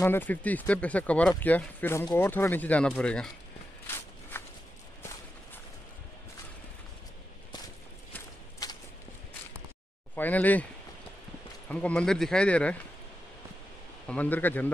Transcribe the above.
150 step ऐसे cover up किया, फिर हमको और थोड़ा नीचे जाना पड़ेगा। फाइनली हमको मंदिर दिखाई दे रहा है और मंदिर का झंडा।